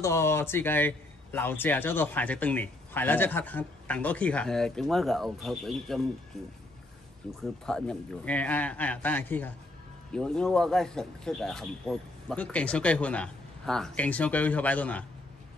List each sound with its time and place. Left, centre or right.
0.0 s a man's voice: centre
7.2 s a man's voice: centre